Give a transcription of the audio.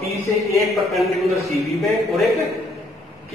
P से एक perpendicular CB पे और एक।